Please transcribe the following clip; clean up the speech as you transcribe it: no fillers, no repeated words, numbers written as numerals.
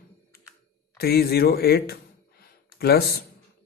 308 plus.